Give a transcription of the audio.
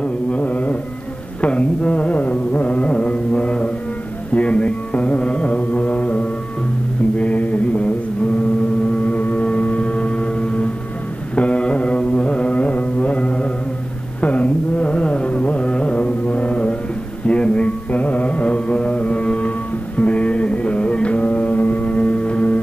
கந்தாவா என்னை காவா வேலவா காவா கந்தாவா என்னை காவா வேலவா.